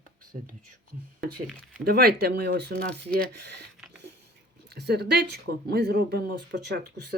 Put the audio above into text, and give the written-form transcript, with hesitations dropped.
Епоксидочку. Значить, давайте ми ось у нас є сердечко, ми зробимо спочатку.